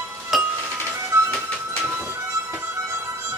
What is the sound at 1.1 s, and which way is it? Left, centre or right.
Music, right.